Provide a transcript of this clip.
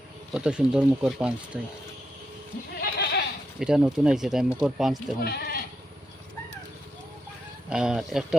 কত সুন্দর মুখর পাঞ্চ তাই। এটা নতুন আইছে, তাই মুখর পাঞ্চ দেখুন। আর একটা।